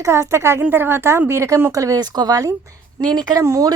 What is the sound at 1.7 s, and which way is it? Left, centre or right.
Speech, right.